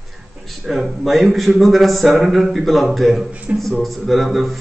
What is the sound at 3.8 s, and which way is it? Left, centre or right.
Speech, centre.